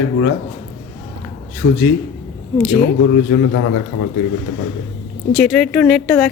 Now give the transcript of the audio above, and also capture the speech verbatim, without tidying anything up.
গুঁড়া, সুজি এবং গরুর জন্য দানাদার খাবার তৈরি করতে পারবে। যেটা একটু নেটটা।